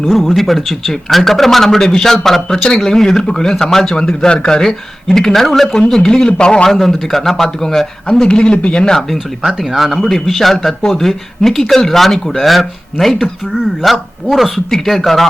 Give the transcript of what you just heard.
100 உறுதிப்படுத்திச்சு. அதுக்கப்புறமா நம்மளுடைய விஷால் பல பிரச்சனைகளையும் எதிர்ப்புகளையும் சமாளிச்சு வந்துகிட்டு தான் இருக்காரு. இதுக்கு நடுவுல கொஞ்சம் கிளுகிளுப்பாவும் வாழ்ந்து வந்துட்டு இருக்காருன்னா பாத்துக்கோங்க. அந்த கிளுகிளுப்பு என்ன அப்படின்னு சொல்லி பாத்தீங்கன்னா, நம்மளுடைய விஷால் தற்போது நிக்கி கல்ராணி கூட நைட்டு ஃபுல்லா ஊரை சுத்திக்கிட்டே இருக்காராம்.